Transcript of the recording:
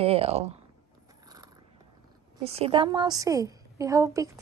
Tail. You see that, Mousy? You have a big